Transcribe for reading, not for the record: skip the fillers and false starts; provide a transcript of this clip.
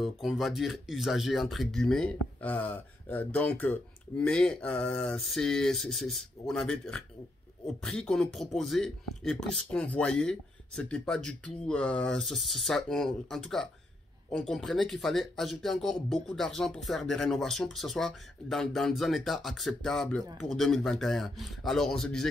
Qu'on va dire usagés entre guillemets. Donc, mais on avait au prix qu'on nous proposait et puis ce qu'on voyait, c'était pas du tout ça, en tout cas, on comprenait qu'il fallait ajouter encore beaucoup d'argent pour faire des rénovations pour que ce soit dans un état acceptable pour 2021. Alors on se disait.